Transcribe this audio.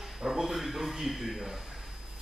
Работали другие тренера.